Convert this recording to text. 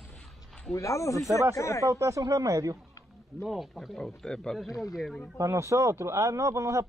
Cuidado si se cae. ¿Es para usted hacer un remedio? No, para usted, para ustedes se lo lleven. Para nosotros. Ah, no, pues no se